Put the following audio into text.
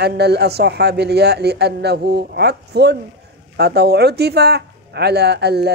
Annal asahha bil ya li'annahu atfun atau utifa ala.